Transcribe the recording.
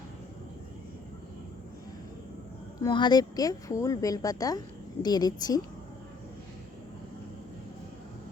মহাদেবকে ফুল বেলপাতা দিয়ে দিচ্ছি।